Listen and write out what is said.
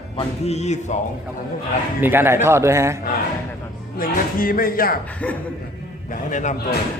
วันที่ 22 ครับผม มีการถ่ายทอดด้วยฮะ 1 นาทีไม่ยาก อยากให้แนะนำตัวหน่อย